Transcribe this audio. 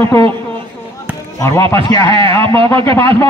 को और वापस किया है अब मोगल के पास।